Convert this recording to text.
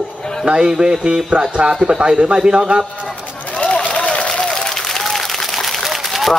ในเวทีประชาธิปไตยหรือไม่พี่น้องครับ